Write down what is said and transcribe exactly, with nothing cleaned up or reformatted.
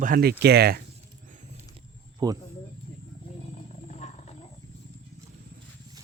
บ่ทันได้แก่ พูด